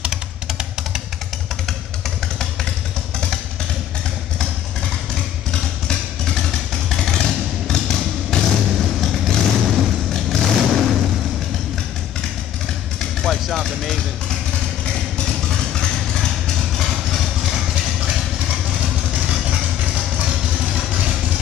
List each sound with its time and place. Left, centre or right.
0.0 s music: centre
5.5 s vehicle: centre
13.0 s vehicle: centre
14.9 s vehicle: centre
18.8 s vehicle: right